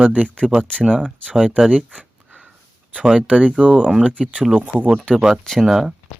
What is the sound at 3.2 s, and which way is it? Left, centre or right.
Speech, right.